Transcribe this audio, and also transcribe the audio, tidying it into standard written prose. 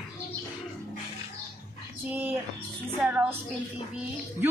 Si Sir Rose Pin TV.